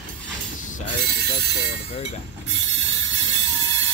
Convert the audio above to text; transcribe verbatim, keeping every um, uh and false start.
So the beds are at the very back.